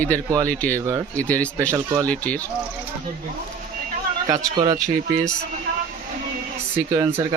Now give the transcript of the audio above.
ঈদের কোয়ালিটি, এবার ঈদের স্পেশাল কোয়ালিটির কাজ করা থ্রি পিস, সিকোয়েন্সের।